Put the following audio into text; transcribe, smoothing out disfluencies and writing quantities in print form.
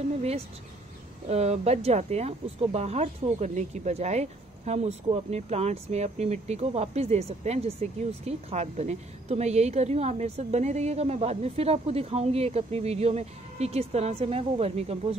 में वेस्ट बच जाते हैं उसको बाहर थ्रो करने की बजाय हम उसको अपने प्लांट्स में, अपनी मिट्टी को वापस दे सकते हैं, जिससे कि उसकी खाद बने। तो मैं यही कर रही हूँ, आप मेरे साथ बने रहिएगा। मैं बाद में फिर आपको दिखाऊंगी एक अपनी वीडियो में कि किस तरह से मैं वो वर्मी कंपोस्ट।